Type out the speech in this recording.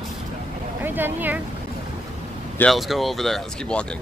Are we done here? Yeah, let's go over there. Let's keep walking.